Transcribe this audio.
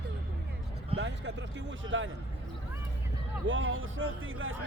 Данечка, трошки вище, Даня. Вова, ушов, ти граєш.